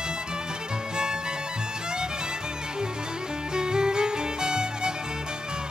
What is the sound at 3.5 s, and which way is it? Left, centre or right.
Music, right.